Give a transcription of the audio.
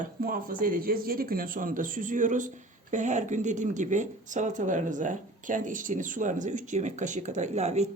Muhafaza edeceğiz. 7 günün sonunda süzüyoruz ve her gün dediğim gibi salatalarınıza, kendi içtiğiniz sularınıza 3 yemek kaşığı kadar ilave.